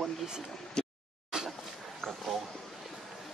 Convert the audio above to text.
Buonissimo. Kakao.